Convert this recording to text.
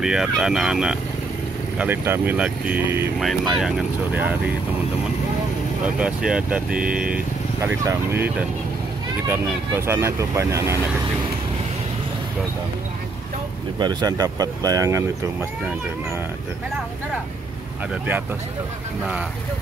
Lihat anak-anak Kalidami lagi main layangan sore hari, teman-teman. Lokasi ada di Kalidami dan sekitarnya. Ke sana itu banyak anak-anak kecil. Ini barusan dapat layangan itu masnya itu. Nah, itu ada di atas itu. Nah.